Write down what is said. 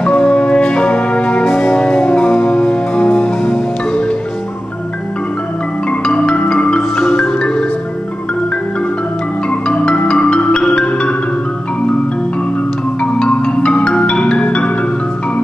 (no speech)